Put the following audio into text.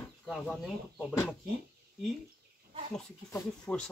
causar nenhum problema aqui e conseguir fazer força.